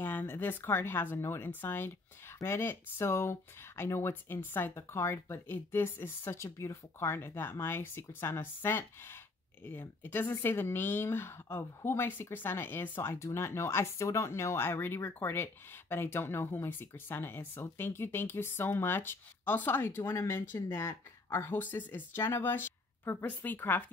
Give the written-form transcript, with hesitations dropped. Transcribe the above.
And this card has a note inside. Read it, so I know what's inside the card, but this is such a beautiful card that my Secret Santa sent. It doesn't say the name of who my Secret Santa is, so I do not know. I still don't know. I already recorded, but I don't know who my Secret Santa is. So thank you so much. Also, I do want to mention that our hostess is Jeneba, Purposely Crafty.